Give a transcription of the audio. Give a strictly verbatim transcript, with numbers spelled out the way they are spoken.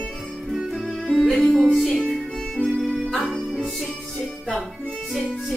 Ready for shake. Up, shake, shake, down, shake, shake.